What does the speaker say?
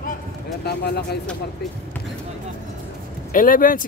Kaya tama lang kayo sa parte. 11.